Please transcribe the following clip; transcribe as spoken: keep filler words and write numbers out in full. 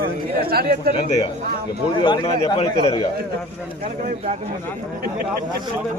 అంతే ఇక. ఇక పూర్తిగా ఉన్నామని చెప్పని ఇస్తలేరు ఇక.